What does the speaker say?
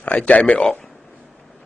หายใจไม่ออก